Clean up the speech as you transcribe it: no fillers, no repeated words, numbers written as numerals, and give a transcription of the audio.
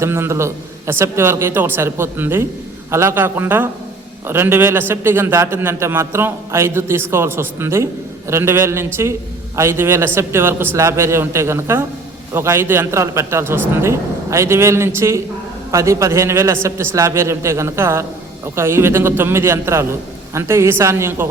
1800 SFT వరకు అయితే ఒకటి సరిపోతుంది. అలా కాకుండా 2000 SFT కానీ దాటిందంటే మాత్రం 5 తీసుకోవాల్సి వస్తుంది. 2000 నుంచి 5000 SFT వరకు స్లాబ్ ఏరియా ఉంటే కనుక ఒక 5 యంత్రాలు పెట్టాల్సి వస్తుంది. 5000 నుంచి 10-15 వేలు SFT slab area ఉంటే కనుక ఒక ఈ విధంగా 9 యంత్రాలు, అంటే ఈశాన్యం.